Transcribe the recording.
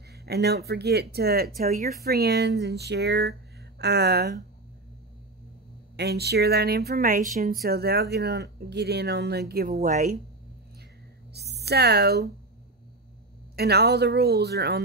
And don't forget to tell your friends and share that information so they'll get in on the giveaway. So, and all the rules are on.